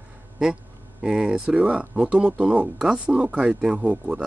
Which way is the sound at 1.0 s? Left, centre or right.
Centre.